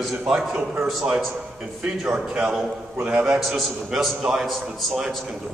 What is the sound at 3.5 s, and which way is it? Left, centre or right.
Speech, centre.